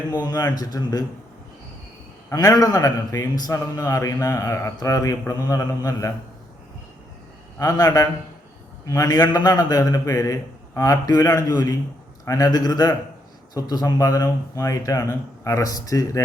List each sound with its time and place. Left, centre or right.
0.1 s speech: left
2.3 s speech: left
3.5 s speech: left
7.6 s a man's voice: left
12.5 s speech: left